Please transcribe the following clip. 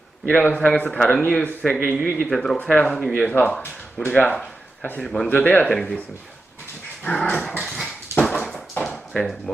이런 것을 사용해서 다른 이웃에게 유익이 되도록 사용하기 위해서 우리가 사실 먼저 돼야 되는 게 있습니다. 네, 뭐.